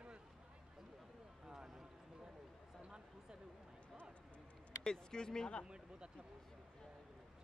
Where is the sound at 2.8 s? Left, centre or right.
Right.